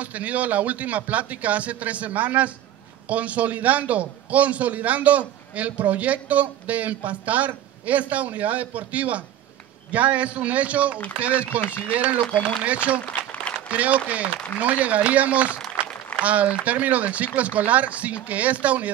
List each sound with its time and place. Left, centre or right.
0.0 s a man's voice: right